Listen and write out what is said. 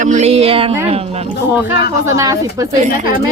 ำเลียง โอ้โหค่าโฆษณา 10%นะคะแม่